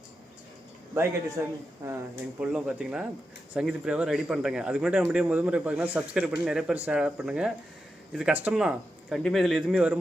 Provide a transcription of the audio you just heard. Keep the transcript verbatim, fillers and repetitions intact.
பாய் கட்டி சாமி. எங்கள் பொண்ணும் பார்த்தீங்கன்னா சங்கீத பிரியாவை ரெடி பண்ணுறேங்க. அதுக்கு முன்னாடி நம்முடைய முதல் முறை பார்த்தீங்கன்னா சப்ஸ்கிரைப் பண்ணி நிறைய பேர் ஷேர் பண்ணுங்கள். இது கஷ்டம் தான் கண்டிப்பாக, இதில் எதுவுமே வரும்.